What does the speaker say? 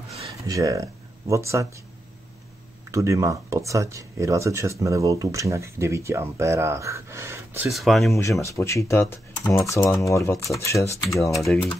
Že odsaď tudyma pocať je 26 mV při nějakých 9 ampérách. To si schválně můžeme spočítat. 0,026 děleno 9.